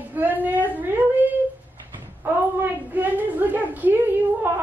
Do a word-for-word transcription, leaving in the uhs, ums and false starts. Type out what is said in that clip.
Goodness, really? Oh my goodness, look how cute you are.